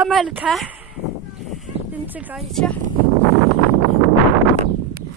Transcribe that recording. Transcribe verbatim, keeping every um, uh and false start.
Kamerkę. Więc czekajcie.